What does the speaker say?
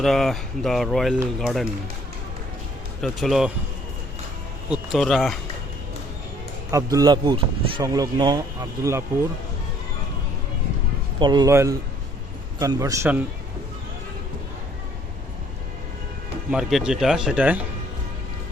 The royal garden, এটা হচ্ছিল উত্তরা আবদুল্লাপুর সংলগ্ন আবদুল্লাপুর পল্লয়েল কনভার্সন মার্কেট যেটা, সেটায়।